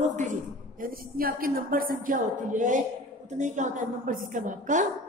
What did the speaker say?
Of digit, यानी जितनी आपकी नंबर संख्या होती है उतने ही क्या होता है नंबर सिस्टम आपका।